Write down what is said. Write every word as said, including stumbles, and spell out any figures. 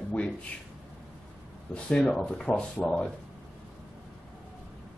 Which the centre of the cross slide.